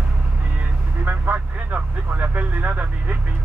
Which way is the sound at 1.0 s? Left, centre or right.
Right.